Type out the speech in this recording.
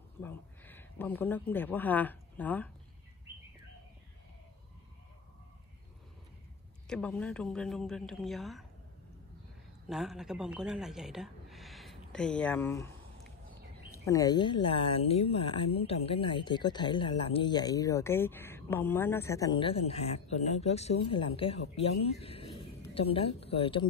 Bông của nó cũng đẹp quá ha. Đó. Cái bông nó rung rinh rung rinh trong gió. Đó là cái bông của nó là vậy đó. Thì mình nghĩ là nếu mà ai muốn trồng cái này thì có thể là làm như vậy, rồi cái bông á, nó sẽ thành hạt, rồi nó rớt xuống thì làm cái hột giống trong đất, rồi trong.